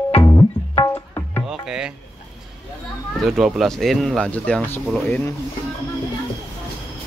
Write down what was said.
Oke. Itu 12 in, lanjut yang 10 in.